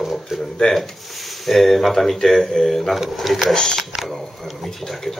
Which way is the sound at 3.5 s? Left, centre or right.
Centre.